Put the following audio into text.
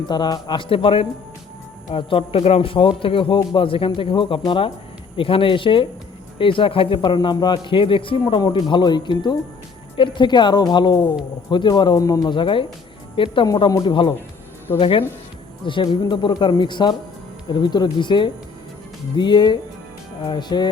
তারা আসতে পারেন, চট্টগ্রাম শহর থেকে হোক বা যেখান থেকে হোক আপনারা এখানে এসে এই চা খাইতে পারেন। আমরা খেয়ে দেখছি মোটামুটি ভালোই, কিন্তু এর থেকে আরও ভালো হতে পারে অন্য অন্য জায়গায়, এরটা মোটামুটি ভালো। তো দেখেন যে সে বিভিন্ন প্রকার মিক্সার এর ভিতরে দিছে, দিয়ে সে।